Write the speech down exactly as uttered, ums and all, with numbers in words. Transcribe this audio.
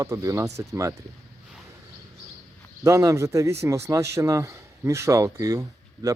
дванадцять метрів. Дана М Ж Т вісім оснащена мішалкою для